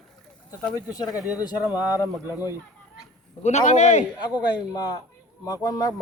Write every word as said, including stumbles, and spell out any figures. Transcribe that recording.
Tatawid ko sir kay diri sir maaram maglangoy. Maguna kami. Ako kay ako kay ma makuan ma.